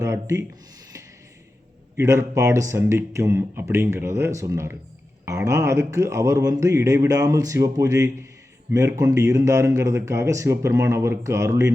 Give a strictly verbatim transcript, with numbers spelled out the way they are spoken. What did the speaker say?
இடர்பாடு சந்திக்கும் அப்படிங்கிறத சொன்னார். ஆனால் அதுக்கு அவர் வந்து இடைவிடாமல் சிவபூஜை மேற்கொண்டு இருந்தாருங்கிறதுக்காக சிவபெருமான் அவருக்கு அருளினார்.